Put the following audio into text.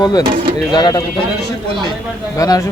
বলবেন এই জায়গাটা কোথায়? বেনারসি।